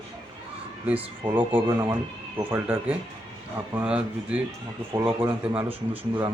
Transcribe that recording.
Please follow করবেন আমার প্রোফাইলটাকে। আপনারা যদি আমাকে ফলো করেন, তবে আরও সুন্দর সুন্দর।